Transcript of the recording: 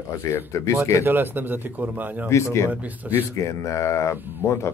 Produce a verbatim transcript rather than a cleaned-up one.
Azért büszkén... Majd, hogyha lesz nemzeti kormánya, büszkén, akkor majd biztos. Büszkén mondhatom,